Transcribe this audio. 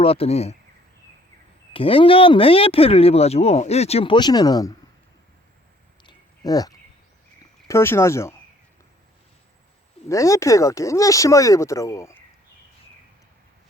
왔더니 굉장한 냉해 피해를 입어가지고, 예, 지금 보시면은, 예, 표시나죠. 냉해 피해가 굉장히 심하게 입었더라고.